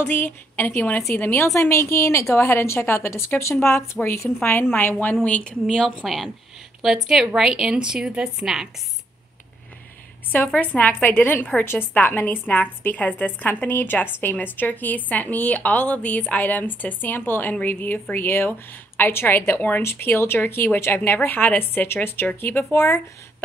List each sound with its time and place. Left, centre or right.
0.0 s a woman's voice: left; by 8.6 s centre
10.3 s a woman's voice: left